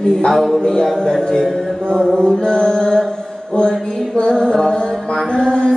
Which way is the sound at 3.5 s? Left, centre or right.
Left.